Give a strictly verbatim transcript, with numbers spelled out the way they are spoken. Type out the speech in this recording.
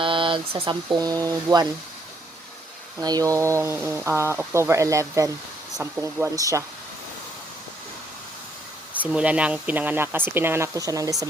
Sa sampung buwan. Ngayong uh, October eleven, sampung buwan siya. Simula ng pinanganak. Kasi pinanganak ko siya ng December.